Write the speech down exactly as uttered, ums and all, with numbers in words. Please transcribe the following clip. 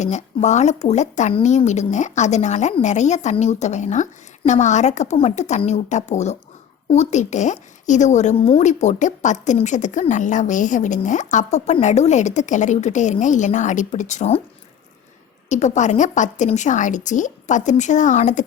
வாழைப்பூவில் தண்ணியும் விடுங்க. அதனால் நிறைய தண்ணி ஊற்ற வேணாம். நம்ம அரை கப்பு மட்டும் தண்ணி விட்டால் போதும். ஊற்றிட்டு இது ஒரு மூடி போட்டு பத்து நிமிஷத்துக்கு நல்லா வேக விடுங்க. அப்பப்போ நடுவில் எடுத்து கிளறி விட்டுட்டே இருங்க, இல்லைன்னா அடி பிடிச்சிரும். இப்போ பாருங்கள், பத்து நிமிஷம் ஆயிடுச்சு. பத்து நிமிஷம் தான் ஆனதுக்கு.